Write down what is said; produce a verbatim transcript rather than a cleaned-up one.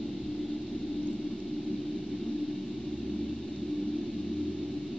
(no speech)